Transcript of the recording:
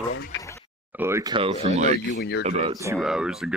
I like how from like you and your about 2 hours ago.